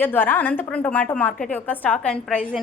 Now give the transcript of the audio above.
ద్వారా Anantapuram tomato market యొక్క stock and price.